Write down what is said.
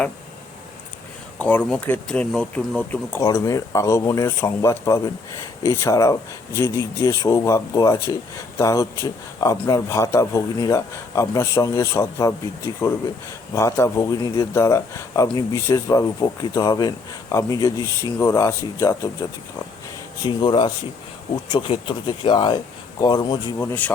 কর্মক্ষেত্রে নতুন নতুন কর্মের আগমনের সংবাদ পাবেন। এছাড়াও যে দিক দিয়ে সৌভাগ্য আছে তা হচ্ছে আপনার ভাতা ভগিনীরা আপনার সঙ্গে সদ্ভাব বৃদ্ধি করবে। ভাতা ভগিনীদের দ্বারা আপনি বিশেষভাবে উপকৃত হবেন আপনি যদি সিংহ রাশির জাতক জাতিকা হন। সিংহ রাশি উচ্চক্ষেত্র থেকে আয়, কর্মজীবনে।